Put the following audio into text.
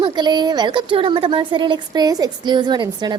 மக்களே, welcome to நம்ம Tamil serial express exclusive and instant.